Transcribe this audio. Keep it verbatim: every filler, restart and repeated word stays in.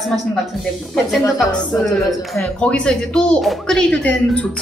말씀하시는 것 같은데 펫 샌드박스 맞아, 맞아, 맞아. 네, 거기서 이제 또 업그레이드된 조치.